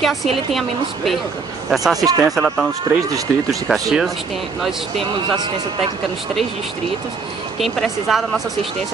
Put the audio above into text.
Que assim ele tenha menos perca. Essa assistência ela está nos três distritos de Caxias? Sim, nós temos assistência técnica nos três distritos. Quem precisar da nossa assistência